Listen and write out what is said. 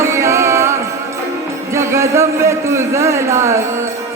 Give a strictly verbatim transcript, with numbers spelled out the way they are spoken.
Jagdambe तुझला.